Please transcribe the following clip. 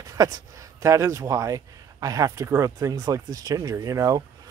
That is why I have to grow things like this ginger, you know?